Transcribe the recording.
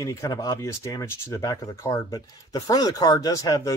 Any kind of obvious damage to the back of the card, but the front of the card does have those.